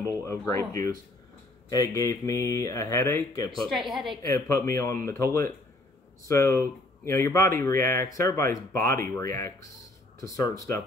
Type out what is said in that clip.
Of grape juice. It gave me a headache. Straight headache. It put me on the toilet. So, you know, your body reacts. Everybody's body reacts to certain stuff.